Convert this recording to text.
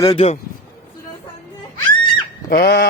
Diyorum. Sıra sende. Aa.